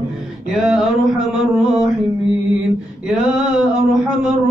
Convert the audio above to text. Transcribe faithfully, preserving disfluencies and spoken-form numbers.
يا أرحم الراحمين، يا أرحم.